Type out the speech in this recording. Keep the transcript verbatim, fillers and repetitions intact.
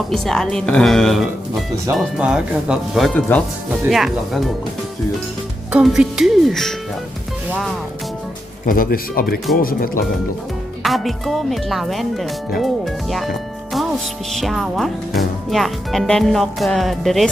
Of is het alleen? Eh, wat we zelf maken, dat, buiten dat, dat is Ja. die lavendelconfituur. Confituur. Ja. Wauw. Maar dat is abrikozen met lavendel. Abrikoos met lavendel. Ja. Oh, ja. Ja. Oh, speciaal, hè? Ja. Ja, en dan nog eh, de rest.